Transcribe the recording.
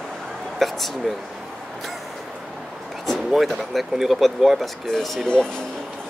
Parti, man. Parti loin, tabarnak. On n'ira pas te voir parce que c'est loin.